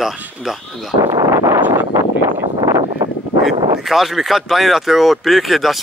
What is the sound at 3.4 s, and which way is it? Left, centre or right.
Speech, centre.